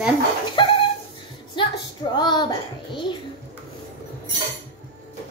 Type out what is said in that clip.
Then. It's not a strawberry.